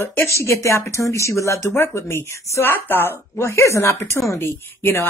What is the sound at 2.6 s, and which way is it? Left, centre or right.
Speech, left.